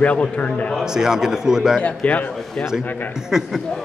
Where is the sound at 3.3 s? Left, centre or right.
Centre.